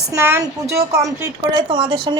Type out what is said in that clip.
স্নান পুজো কমপ্লিট করে তোমাদের সামনে।